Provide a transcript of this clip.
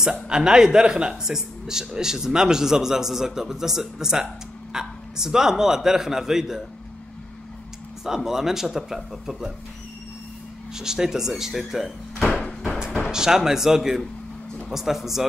א נייע דרך אין א, ס'איז נישט ממש די זעלבע זאך וואס ער זאגט, אבער דאס איז א, ס'איז דא אמאל א דרך אין עבודה, ס'איז דא אמאל א מענטש האט א פראבלעם, שטייט אזוי, שטייט שמאי זאגן, וואס דארף מען זאגן?